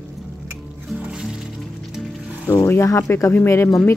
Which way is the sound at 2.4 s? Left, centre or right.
Left.